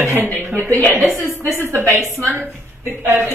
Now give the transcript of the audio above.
Depending, but yeah, this is the basement.